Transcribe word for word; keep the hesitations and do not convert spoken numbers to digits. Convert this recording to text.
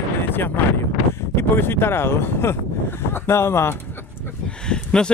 Me decías Mario. Y porque soy tarado. Nada más. No sé.